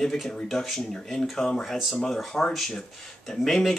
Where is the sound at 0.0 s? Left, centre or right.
Centre.